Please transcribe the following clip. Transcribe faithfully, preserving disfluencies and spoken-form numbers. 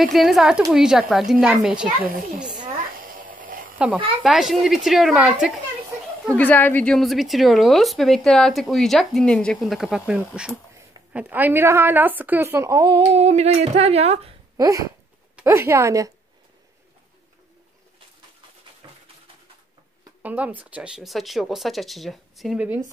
Bebekleriniz artık uyuyacaklar. Dinlenmeye çekilebilirsiniz. Tamam. Ben şimdi bitiriyorum artık. Bu güzel videomuzu bitiriyoruz. Bebekler artık uyuyacak, dinlenecek. Bunu da kapatmayı unutmuşum. Hadi. Ay Mira hala sıkıyorsun. Oo Mira yeter ya. Öh. Öh yani. Ondan mı sıkacaksın şimdi? Saçı yok. O saç açıcı. Senin bebeğin.